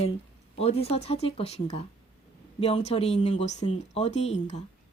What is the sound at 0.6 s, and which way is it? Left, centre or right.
Speech, left.